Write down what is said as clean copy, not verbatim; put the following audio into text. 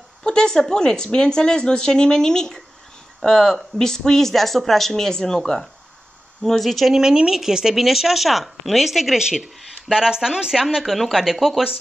Puteți să puneți, bineînțeles, nu zice nimeni nimic. Biscuiți deasupra și miez de nucă. Nu zice nimeni nimic, este bine și așa, nu este greșit. Dar asta nu înseamnă că nuca de cocos